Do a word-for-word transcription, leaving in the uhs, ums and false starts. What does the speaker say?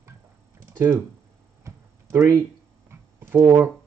two, three, four,